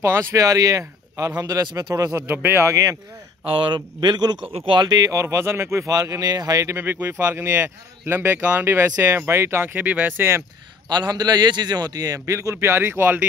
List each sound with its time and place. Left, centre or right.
0.0 s speech: right
0.4 s a man's voice: right
2.0 s speech: right
2.7 s a man's voice: right
3.5 s speech: right
5.1 s speech: right
6.8 s speech: right
10.9 s a man's voice: right